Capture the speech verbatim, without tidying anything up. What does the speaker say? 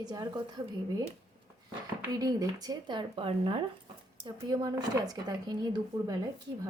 যার কথা ভেবে রিডিং দেখছে তার পার্টনার, তার প্রিয় মানুষটি আজকে তাকে নিয়ে দুপুরবেলায় কী ভাবে।